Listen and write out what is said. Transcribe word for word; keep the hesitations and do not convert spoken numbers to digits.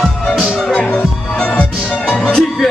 Keep your